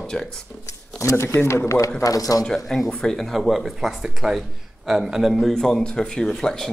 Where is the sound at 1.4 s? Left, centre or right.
Left.